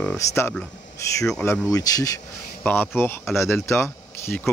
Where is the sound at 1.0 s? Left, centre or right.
Left.